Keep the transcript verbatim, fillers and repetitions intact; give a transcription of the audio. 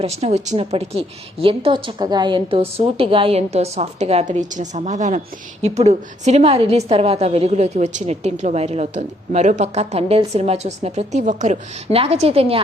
ప్రశ్న వచ్చినప్పటికీ ఎంతో చక్కగా, ఎంతో సూటిగా, ఎంతో సాఫ్ట్గా అతడు ఇచ్చిన సమాధానం ఇప్పుడు సినిమా రిలీజ్ తర్వాత వెలుగులోకి వచ్చి నెట్టింట్లో వైరల్ అవుతుంది. మరోపక్క తండేల్ సినిమా చూసిన ప్రతి ఒక్కరూ నాగచైతన్య.